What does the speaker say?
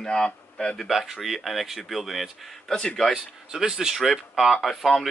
the battery and actually building it. That's it, guys. So this is the strip. I found